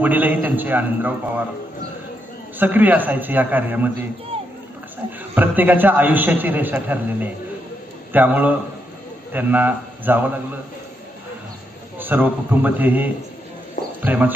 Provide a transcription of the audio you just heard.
वडीलही त्यांचे आनंदराव पवार सक्रिय असायचे या कार्यामध्ये. कसं आहे, प्रत्येकाच्या आयुष्याची रेषा ठरलेली आहे, त्यामुळं त्यांना जावं लागलं. सर्व कुटुंब तेही प्रेमाचं.